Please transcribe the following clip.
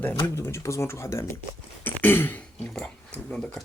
HDMI, bo to będzie po złączu HDMI. Dobra, to wygląda karta.